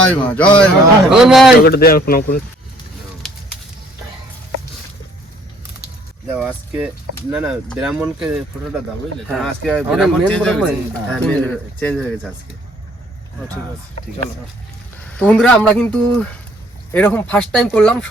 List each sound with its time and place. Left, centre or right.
0.0 s speech: centre
1.6 s speech: left
6.3 s speech: centre
15.2 s speech: centre